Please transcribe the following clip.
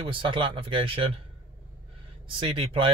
With satellite navigation, CD player.